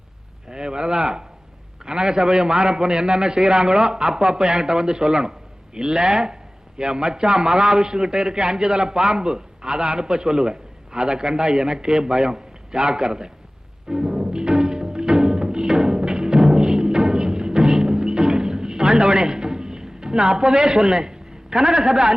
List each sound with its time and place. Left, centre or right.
0.5 s a man's voice: right
13.8 s music: centre